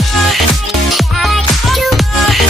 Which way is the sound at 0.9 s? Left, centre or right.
Centre.